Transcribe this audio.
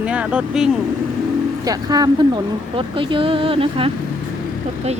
เนี่ยรถวิ่ง จะข้ามถนนรถก็เยอะนะคะ รถก็